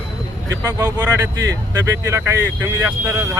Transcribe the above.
दीपक भाऊ बोराडेची तब्येतीला काही कमी जास्त.